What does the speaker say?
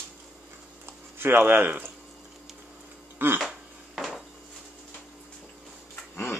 See how that is.